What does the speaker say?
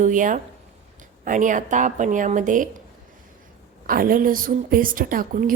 घेऊया आणि आता आपण यामध्ये आलं लसूण पेस्ट टाकून घेऊ.